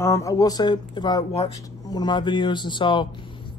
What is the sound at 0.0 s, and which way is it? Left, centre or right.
Speech, centre.